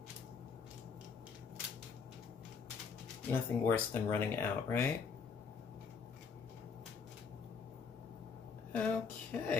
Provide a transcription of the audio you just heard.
Nothing worse than running out, right? Okay.